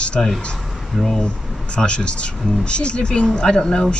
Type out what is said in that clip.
State. You're all fascists. And she's living, I don't know.